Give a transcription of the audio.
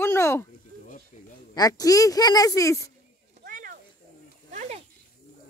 Uno. Aquí, Génesis. Bueno, ¿dónde?